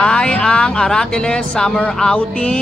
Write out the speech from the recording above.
Ay ang Aratiles Summer Outing.